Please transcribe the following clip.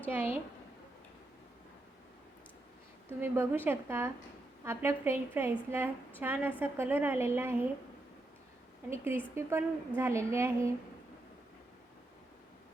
आहे. तुम्ही बघू शकता, आपल्या फ्रेंच फ्राईजला छान असा कलर आलेला आहे आणि क्रिस्पी पण झालेले आहे.